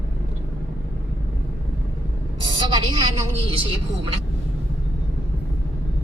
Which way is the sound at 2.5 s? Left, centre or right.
Right.